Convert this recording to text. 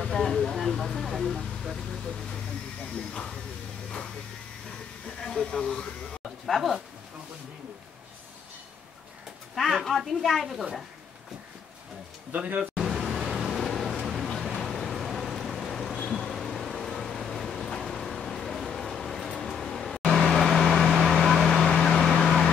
बाबु कहाँ तिमी कहाँ आइपुग्यौ र? जतिखेर।